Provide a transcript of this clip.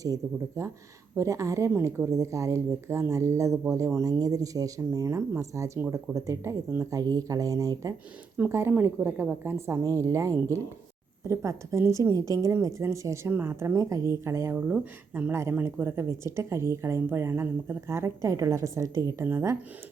ചെയ്ത് കൊടുക്കുക. ഒരു അരമണിക്കൂർ ഇത് കാലിൽ വെക്കുക. നല്ലതുപോലെ ഉണങ്ങിയതിന് ശേഷം വേണം മസാജും കൂടെ കൊടുത്തിട്ട് ഇതൊന്ന് കഴുകി കളയാനായിട്ട്. നമുക്ക് അരമണിക്കൂറൊക്കെ വെക്കാൻ സമയമില്ല എങ്കിൽ ഒരു 10-15 മിനിറ്റെങ്കിലും വെച്ചതിന് ശേഷം മാത്രമേ കഴുകി കളയാവുള്ളൂ. നമ്മൾ അരമണിക്കൂറൊക്കെ വെച്ചിട്ട് കഴുകി കളയുമ്പോഴാണ് നമുക്കത് കറക്റ്റായിട്ടുള്ള റിസൾട്ട് കിട്ടുന്നത്.